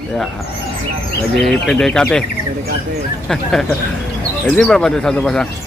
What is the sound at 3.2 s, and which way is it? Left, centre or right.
Speech, centre.